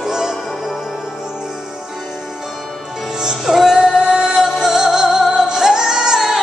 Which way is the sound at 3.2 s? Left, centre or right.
Centre.